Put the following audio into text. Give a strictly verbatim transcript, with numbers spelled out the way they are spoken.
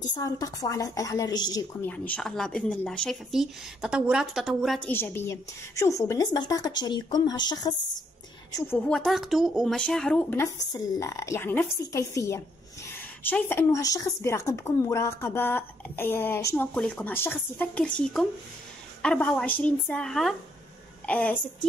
انتصار وتقفوا على على رجليكم، يعني ان شاء الله بإذن الله. شايفه في تطورات وتطورات إيجابية. شوفوا بالنسبة لطاقة شريككم، هالشخص شوفوا هو طاقته ومشاعره بنفس يعني نفس الكيفية. شايفه انه هالشخص بيراقبكم مراقبة، آه شنو نقول لكم، هالشخص يفكر فيكم أربعة وعشرين ساعة، آه ستين.